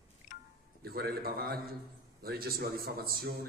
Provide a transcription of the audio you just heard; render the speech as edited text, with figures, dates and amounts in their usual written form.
Le querele bavaglio, la legge sulla diffamazione.